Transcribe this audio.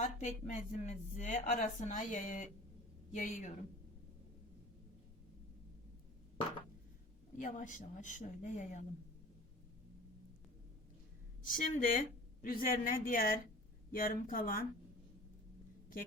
Pekmezimizi arasına yayıyorum. Yavaş yavaş şöyle yayalım. Şimdi üzerine diğer yarım kalan kek.